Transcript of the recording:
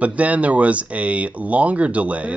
But then there was a longer delay.